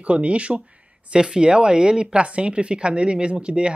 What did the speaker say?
Micronicho, ser fiel a ele para sempre ficar nele mesmo que dê errado.